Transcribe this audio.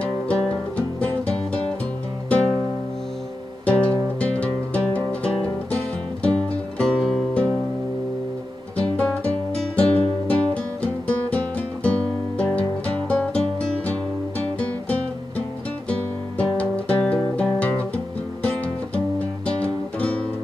(no speech)